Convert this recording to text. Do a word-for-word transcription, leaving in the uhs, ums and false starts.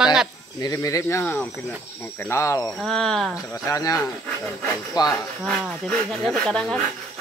Semangat. Mirip-miripnya hampir mau kenal. Ah. Rasanya lupa-lupa. Ah, jadi ingat kan sekarang kan?